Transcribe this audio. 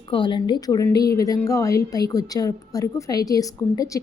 చేసుకోవాలండి. చూడండి, ఈ విధంగా ఆయిల్ పైకి వచ్చే వరకు ఫ్రై చేసుకుంటే.